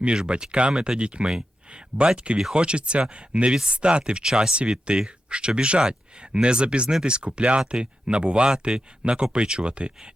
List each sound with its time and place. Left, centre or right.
0.0 s speech: right